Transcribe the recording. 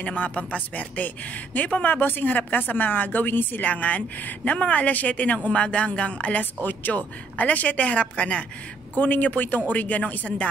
Ng mga pampaswerte. Ngayon po mga bossing, harap ka sa mga gawing silangan ng mga alas 7 ng umaga hanggang alas 8. Alas 7 harap ka na. Kunin niyo po itong oregano isang